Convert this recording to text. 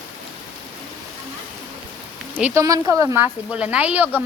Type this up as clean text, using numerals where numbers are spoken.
એ તો મને ખબર, માસી બોલે નાઈ લ્યો.